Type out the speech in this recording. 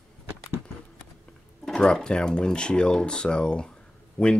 Drop down windshield, so wind.